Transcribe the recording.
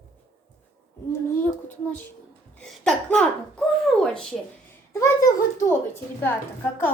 Ну, як от наче. Так, ладно, короче, давайте готовить, ребята, какао.